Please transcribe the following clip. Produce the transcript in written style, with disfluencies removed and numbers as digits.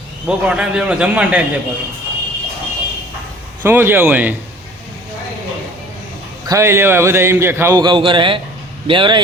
બપોરનો ટાઈમ છે, જમવાનો ટાઈમ છે પાછો. શું કેવું અહીં ખાઈ લેવાય બધા એમ કે ખાવું ખાવું કરે હે બેવરાય.